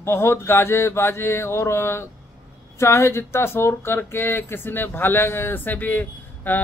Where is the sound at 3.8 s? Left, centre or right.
Left.